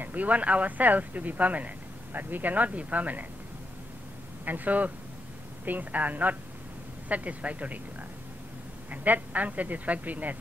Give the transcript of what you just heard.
We want ourselves to be permanent, but we cannot be permanent. And so things are not satisfactory to us. And that unsatisfactoriness